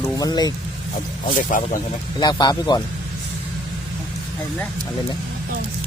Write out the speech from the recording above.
ดูมันเล็ก เอาเหล็กฝาไปก่อนใช่ไหม ไปลากฟ้าไปก่อน เห็นไหม อะไรนะ ตรง